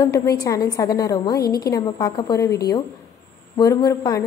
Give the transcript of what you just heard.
Welcome to my channel Southern Aroma. இன்றைக்கி நம்ம பார்க்க போகிற வீடியோ மொறுமொறுப்பான